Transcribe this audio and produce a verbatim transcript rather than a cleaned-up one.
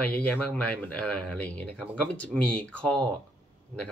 เยอะแยะมากมายเหมือนอะไรอะไรอย่างเงี้ยนะครับ มันก็จะมีข้อ